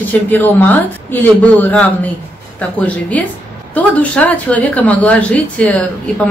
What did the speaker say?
Чем перо Маат, или был равный такой же вес, то душа человека могла жить и